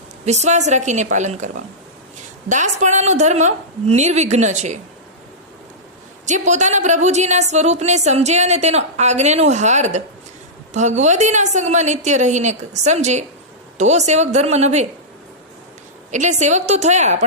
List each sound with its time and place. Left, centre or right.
0.3 s a woman's voice: right
2.5 s a woman's voice: right
6.2 s a woman's voice: right
16.1 s a woman's voice: right